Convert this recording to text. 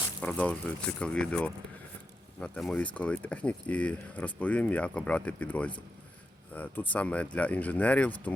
Продовжую цикл відео на тему військовий технік і розповім, як обрати підрозділ. Тут саме для інженерів, тому